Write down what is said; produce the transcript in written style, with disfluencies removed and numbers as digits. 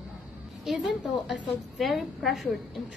Even though I felt very pressured and